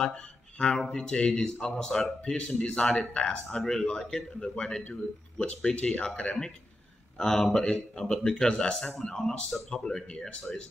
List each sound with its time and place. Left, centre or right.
0.0 s speech: centre